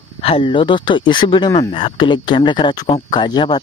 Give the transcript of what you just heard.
Hello दोस्तों, इस video में मैं आपके लिए गेम लेकर आ चुका हूँ गाजियाबाद।